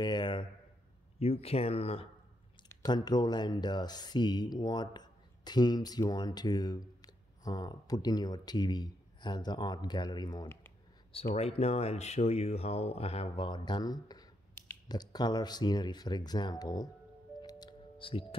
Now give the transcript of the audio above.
Where you can control and see what themes you want to put in your TV as the art gallery mode. So right now I'll show you how I have done the color scenery, for example. So it